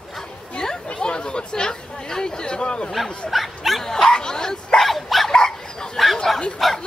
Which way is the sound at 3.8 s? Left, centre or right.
Centre.